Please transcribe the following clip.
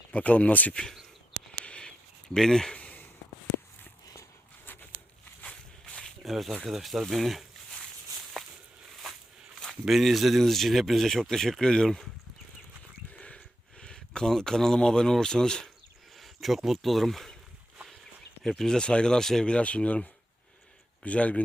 Bakalım nasip. Evet arkadaşlar, beni izlediğiniz için hepinize çok teşekkür ediyorum. Kanalıma abone olursanız çok mutlu olurum. Hepinize saygılar, sevgiler sunuyorum. Güzel gün.